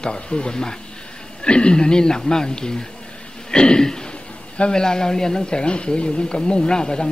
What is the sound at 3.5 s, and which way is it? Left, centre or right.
Throat clearing, left.